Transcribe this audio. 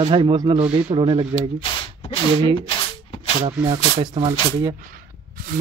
ज़्यादा इमोशनल हो गई तो रोने लग जाएगी। ये भी थोड़ा अपने आंखों का इस्तेमाल कर रही है।